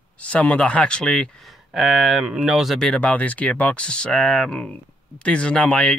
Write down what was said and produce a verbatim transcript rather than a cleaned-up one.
Someone that actually um, knows a bit about these gearboxes. Um, this is not my